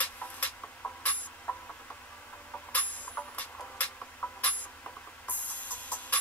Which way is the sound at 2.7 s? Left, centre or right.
Left.